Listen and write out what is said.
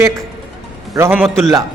Sheikh Rahmatullah.